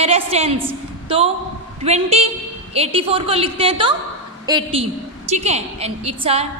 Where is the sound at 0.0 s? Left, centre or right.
Centre.